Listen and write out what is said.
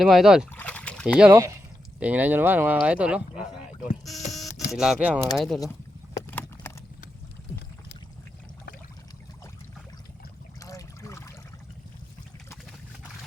Mga idol. Iyan oh. Tingnan nyo naman mga idol oh. Tilapia mga idol oh.